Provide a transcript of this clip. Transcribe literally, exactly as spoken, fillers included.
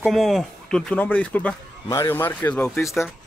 ¿Cómo tu, tu nombre, disculpa? Mario Márquez Bautista.